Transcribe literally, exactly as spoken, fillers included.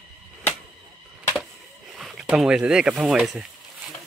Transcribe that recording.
খতম হৈ আছে দেই, খতম হৈ আছে।